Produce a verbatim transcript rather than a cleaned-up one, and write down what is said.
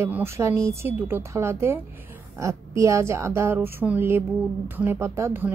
মশলা নিয়েছি দুটো থালাতে, পেঁয়াজ, আদা, রসুন, লেবু, ধনে পাতা, ধনে।